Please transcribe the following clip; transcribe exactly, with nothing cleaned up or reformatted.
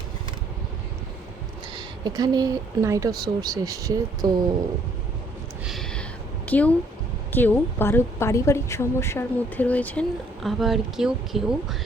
এখানে night of swords এসছে, তো কেউ কেউ পারিবারিক সমস্যার মধ্যে রয়েছেন, আবার কেউ কেউ।